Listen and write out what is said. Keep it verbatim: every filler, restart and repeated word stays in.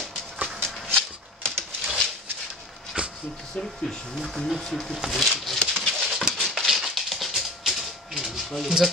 Тут сорок тысяч, ну, не все купили.